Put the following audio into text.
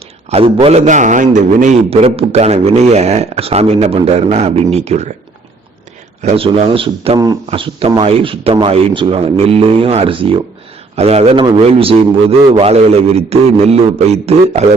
அது போல தான் இந்த வினை, பிறப்புக்கான வினையை சாமி என்ன பண்றாருன்னா அப்படி நீக்கிடுற. அதான் சொல்லுவாங்க, சுத்தம் அசுத்தமாயி சுத்தமாயின்னு சொல்லுவாங்க, நெல்லையும் அரிசியும். அதனால தான் நம்ம வேள்வி செய்யும்போது வாழை இலை விரித்து நெல் வைத்து அதை